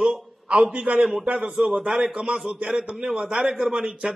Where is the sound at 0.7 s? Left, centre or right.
Right.